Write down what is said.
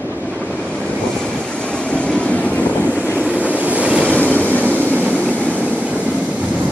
(no speech)